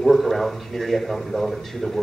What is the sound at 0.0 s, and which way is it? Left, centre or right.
A man's voice, centre.